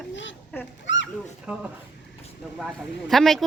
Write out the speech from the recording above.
ลูกโทรลงมาตอนนี้ ทำไม